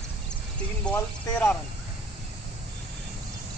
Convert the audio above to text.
3 ball 13 run.